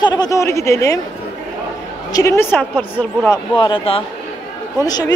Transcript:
Tarafa doğru gidelim. Kilimli semt pazarı bu arada. Konuşabilir.